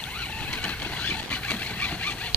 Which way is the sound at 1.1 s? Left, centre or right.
Left.